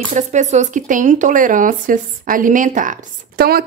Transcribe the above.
para as pessoas que têm intolerâncias alimentares. Então,